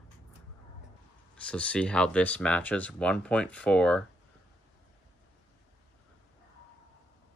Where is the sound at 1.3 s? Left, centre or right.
Centre.